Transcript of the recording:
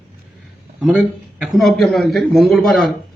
আমাদের এখনও অবধি আমরা এটাই মঙ্গলবার আর।